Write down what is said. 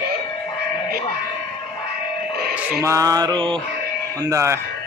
ಸುಮಾರು ಒಂದು.